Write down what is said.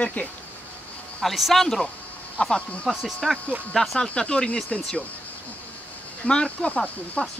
Perché Alessandro ha fatto un passo e stacco da saltatore in estensione. Marco ha fatto un passo